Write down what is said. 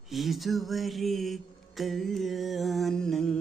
ഇതുവരെ കല്യാണം.